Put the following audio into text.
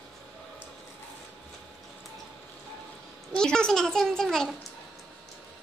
सुन्ने चुरुम चुरुम गरेको।